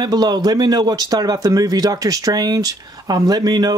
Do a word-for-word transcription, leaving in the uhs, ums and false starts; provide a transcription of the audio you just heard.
Below, let me know what you thought about the movie Doctor Strange. Um, let me know.